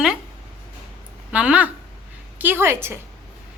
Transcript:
মাম্মা, কি হয়েছে?